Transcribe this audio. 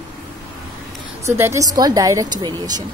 So that is called direct variation.